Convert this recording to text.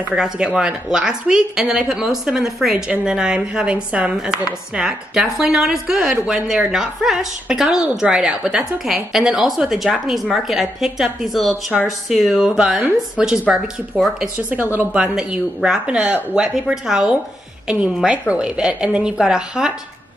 I forgot to get one last week, and then I put most of them in the fridge, and then I'm having some as a little snack. Definitely not as good when they're not fresh. I got a little dried out, but that's okay. And then also at the Japanese market, I picked up these little char siu buns, which is barbecue pork. It's just like a little bun that you wrap in a wet paper towel and you microwave it, and then you've got a hot